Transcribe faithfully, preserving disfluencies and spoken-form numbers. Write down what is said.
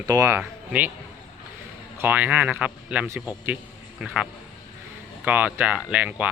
ตัวนี้ Core ไอ ห้า นะครับ แรม สิบหก กิกนะครับ ก็จะแรงกว่า